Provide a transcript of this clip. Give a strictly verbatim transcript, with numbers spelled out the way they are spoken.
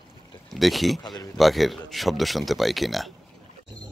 দেখি বাঘের শব্দ শুনতে পাই কিনা।